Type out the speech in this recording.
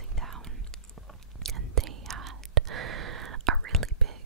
Down, and they had a really big.